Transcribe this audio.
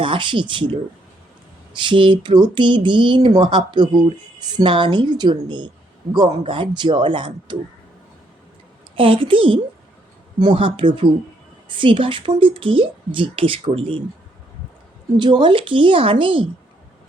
দাসী ছিল। সে প্রতিদিন মহাপ্রভুর স্নানের জন্যে গঙ্গার জল আনত। একদিন মহাপ্রভু শ্রীবাস পণ্ডিতকে জিজ্ঞেস করলেন, জল কে আনে?